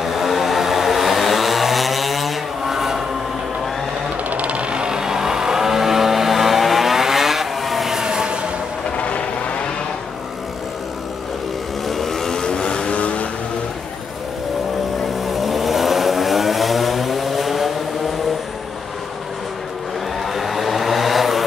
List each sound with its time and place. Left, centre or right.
0.0 s vehicle: centre
4.3 s vehicle: right; by 7.9 s centre
7.9 s train: centre
8.9 s vehicle: left
11.9 s vehicle: centre; by 13.3 s left
15.2 s vehicle: centre
20.3 s vehicle: centre